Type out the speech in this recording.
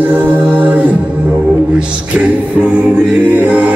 No escape from reality.